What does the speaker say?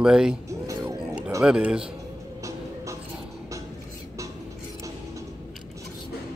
Relay. I don't know what the hell that is.